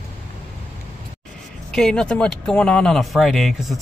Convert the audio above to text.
Okay, nothing much going on on a Friday because it's